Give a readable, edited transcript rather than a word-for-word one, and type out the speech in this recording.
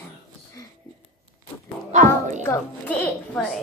I'll go dig for it.